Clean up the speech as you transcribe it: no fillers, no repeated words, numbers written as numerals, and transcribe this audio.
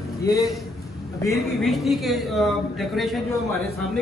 ये अबीर की विश थी कि डेकोरेशन जो हमारे सामने।